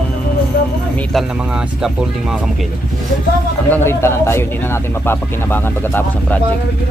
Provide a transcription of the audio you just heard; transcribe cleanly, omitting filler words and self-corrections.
Metal na mga scaffolding, mga kamukil, hanggang renta lang tayo, hindi na natin mapapakinabangan pagkatapos ng project.